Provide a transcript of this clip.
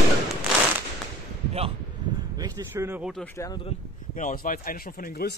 Ja, richtig schöne rote Sterne drin. Genau, das war jetzt eine schon von den größeren.